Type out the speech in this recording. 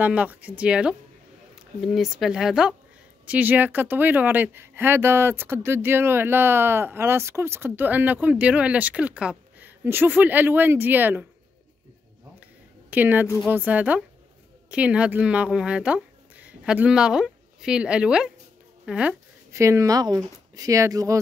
La marque ديالو. بالنسبة لهذا تيجي هكا طويل وعريض. هذا تقدروا ديروه على راسكم، تقدروا انكم ديروه على شكل cape. نشوفوا الألوان ديالو. كاين هذا ال rose هذا، كاين هذا ال marron هذا، هذا ال marron فيه الألوان، ها فيه ال marron، فيه هذا ال rose.